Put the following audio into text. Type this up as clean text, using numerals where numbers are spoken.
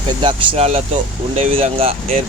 పెద్ద అక్షరాలతో ఉండే విధంగా.